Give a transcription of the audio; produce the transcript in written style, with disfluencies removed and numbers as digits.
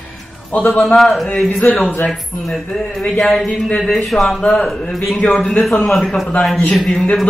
O da bana güzel olacaksın dedi ve geldiğimde de şu anda beni gördüğünde tanımadı kapıdan girdiğimde. Bu da